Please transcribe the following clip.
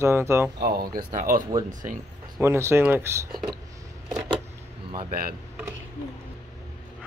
On it though. Oh, I guess not. Oh, it's wooden sink. Wooden sink. My bad.